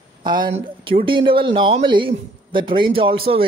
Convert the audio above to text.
And QT interval normally that range also